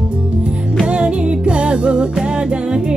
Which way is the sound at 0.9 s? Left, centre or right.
Right.